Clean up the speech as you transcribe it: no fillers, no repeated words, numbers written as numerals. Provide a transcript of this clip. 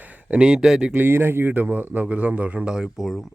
നീറ്റായിട്ട് ക്ലീനാക്കി കിട്ടുമ്പോൾ നമുക്കൊരു സന്തോഷം ഉണ്ടാവും എപ്പോഴും.